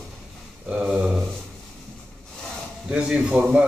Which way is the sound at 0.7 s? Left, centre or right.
Centre.